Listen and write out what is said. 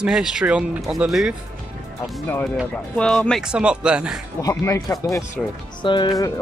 Some history on the Louvre? I have no idea about it. Well, make some up then. What, make up the history? So,